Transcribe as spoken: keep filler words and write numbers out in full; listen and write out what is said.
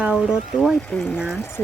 เรารดด้วยปุ๋ยน้ำ